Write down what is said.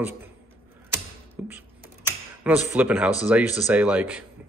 When I was flipping houses, I used to say like,